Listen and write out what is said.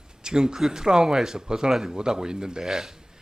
지금 그 트라우마에서 벗어나지 못하고 있는데.